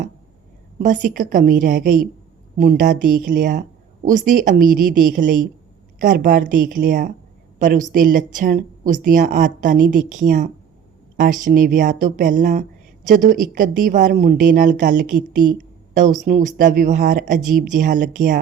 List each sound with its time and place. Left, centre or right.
0.8 s a woman's voice: right